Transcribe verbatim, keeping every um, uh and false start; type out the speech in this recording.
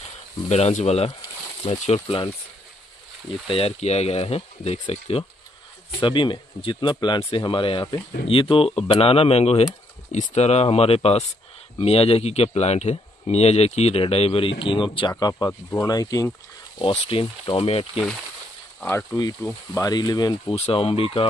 Branch वाला mature plants ये तैयार किया गया है, देख सकते हो। सभी में जितना प्लांट्स है हमारे यहाँ पे। ये तो बनाना मैंगो है। इस तरह हमारे पास मियाजाकी के प्लांट है, Miyazaki, red ivory, king of Chakapat, Brunei king, Austin, Tommy King, R two E two, Bari eleven, Pusa Ambika.